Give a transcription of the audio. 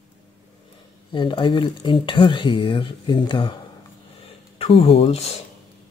And I will enter here in the two holes.